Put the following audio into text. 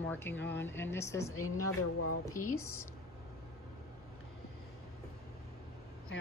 Working on, and this is another wall piece. I